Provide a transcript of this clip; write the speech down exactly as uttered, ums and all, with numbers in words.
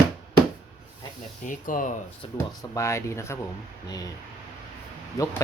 แพ็คแบบนี้ก็สะดวกสบายดีนะครับผมนี่ ยกไป